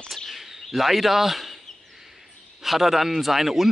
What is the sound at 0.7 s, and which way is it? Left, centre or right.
Speech, centre.